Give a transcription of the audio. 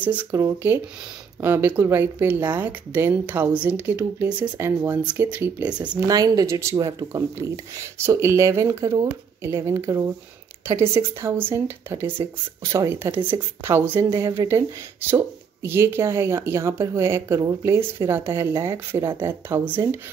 करोड़ के बिल्कुल राइट पे लाख, then thousand के 2 places and once के 3 places. 9 digits you have to complete. So 11 crore, 11 crore 36,000, 36,000 they have written. So ये क्या है, यहाँ पर हुआ है करोड़ प्लेस, फिर आता है लाख, फिर आता है थाउजेंड।